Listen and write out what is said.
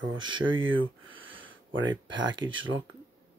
I will show you what a package look.